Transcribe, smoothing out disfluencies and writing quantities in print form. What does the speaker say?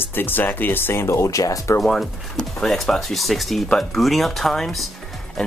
It's exactly the same, the old Jasper one from Xbox 360, but booting up times and